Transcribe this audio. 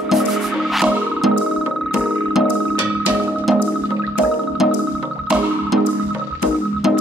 (no speech)